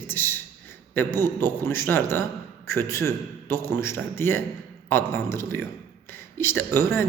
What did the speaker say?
Ve bu dokunuşlar da kötü dokunuşlar diye adlandırılıyor. İşte öğrenci.